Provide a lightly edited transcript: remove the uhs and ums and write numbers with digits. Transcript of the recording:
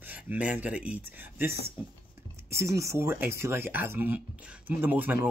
Man's Gotta Eat. This season 4, I feel like has some of the most memorable.